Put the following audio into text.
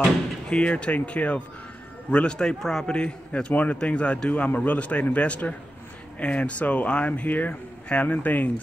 Here taking care of real estate property. That's one of the things I do. I'm a real estate investor. And so I'm here handling things.